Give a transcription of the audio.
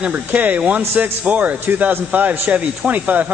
Number K164, 2005 Chevy 2500.